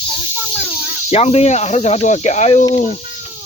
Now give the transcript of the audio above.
양동이 알아서 가져갈게. 아유.